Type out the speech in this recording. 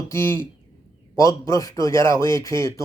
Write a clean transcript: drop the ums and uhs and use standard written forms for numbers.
পথভ্রষ্ট যারা হয়েছে।